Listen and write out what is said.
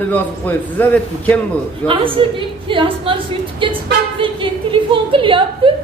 Yozib qo'yibsiz, bu kim bu? Ana shu mana shu YouTube'ga chiqqandan keyin telefon qilyapti.